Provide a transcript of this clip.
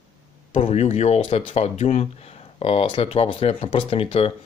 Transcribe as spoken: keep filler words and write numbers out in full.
Първо Yu-Gi-Oh!, след това Dune, след това Властелинът на пръстените.